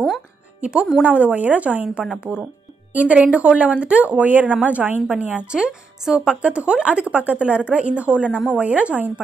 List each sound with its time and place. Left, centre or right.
0.6 s a woman's voice: centre